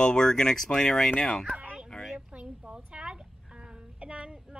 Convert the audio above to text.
Well, we're going to explain it right now. All right. We are playing ball tag. And I'm